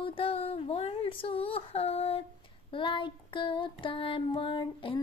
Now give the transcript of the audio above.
The world so high, like a diamond in.